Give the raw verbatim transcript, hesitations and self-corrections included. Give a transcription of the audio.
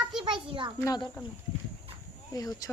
পাইছিলাম। না, দরকার নেই। এই হচ্ছে।